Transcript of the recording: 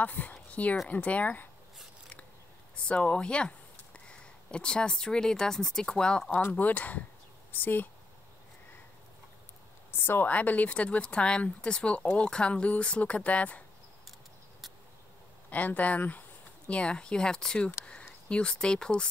Here and there. So yeah, it just really doesn't stick well on wood. See? So I believe that with time this will all come loose. Look at that. And then, yeah, you have to use staples.